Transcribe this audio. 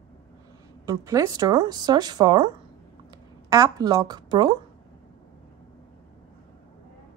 In Play Store, search for AppLock Pro.